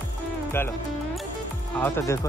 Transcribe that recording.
चलो आओ तो देखो।